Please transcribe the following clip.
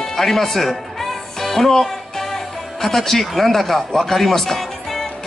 あります。この形なんだかわかりますか？